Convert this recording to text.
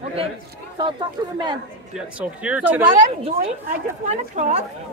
Okay, so talk to your man. Yeah, so here today. So what I'm doing, I just want to cross.